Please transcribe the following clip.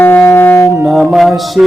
नमः।